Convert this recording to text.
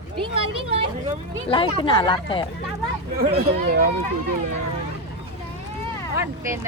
วิ่งเลยวิ่งเลย ไล่คือน่ารักแท้ อ้อนเป็น